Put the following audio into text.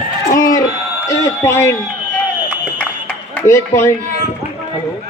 और एक पॉइंट, एक पॉइंट।